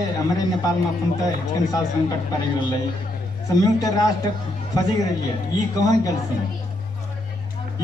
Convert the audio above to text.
हमरे नेपालमा खुन त इतकन साल संकट परेक रहलै। संयुक्त राष्ट्र खोजिक रहलियै, ई कहाँ गेलसिन?